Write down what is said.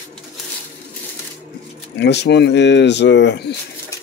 This one is